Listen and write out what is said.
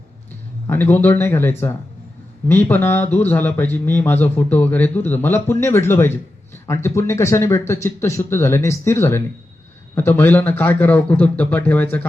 आणि गोंधळ नाही घालायचा. मीपणा दूर झाला पाहिजे. मी, माझा फोटो वगैरे दूर झाला. मला पुण्य भेटलं पाहिजे. आणि ते पुण्य कशाने भेटतं? चित्त शुद्ध झाल्याने, स्थिर झाल्याने. आता महिलांना काय करावं, कुठं डब्बा ठेवायचा?